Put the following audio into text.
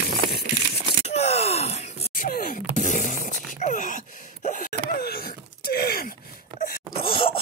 Damn.